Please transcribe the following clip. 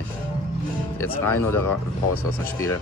Jetzt rein oder raus aus dem Spiel?